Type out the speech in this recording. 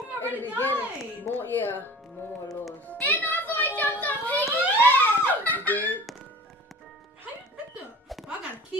In the beginning. More, yeah, more lost. And also I jumped on Piggy's head. You did? How you picked up? Oh, I got a key.